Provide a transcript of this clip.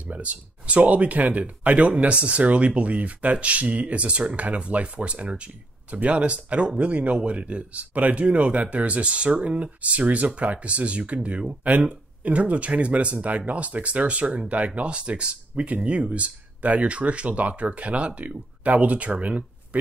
Medicine. So I'll be candid. I don't necessarily believe that qi is a certain kind of life force energy. To be honest, I don't really know what it is, but I do know that there's a certain series of practices you can do. And in terms of Chinese medicine diagnostics, there are certain diagnostics we can use that your traditional doctor cannot do that will determine